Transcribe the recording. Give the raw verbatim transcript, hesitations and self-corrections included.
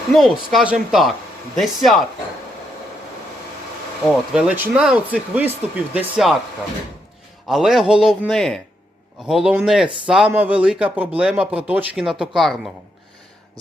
Ну, скажімо так, десятка. От, величина оцих виступів десятка. Але головне, головне, сама велика проблема проточки на токарного.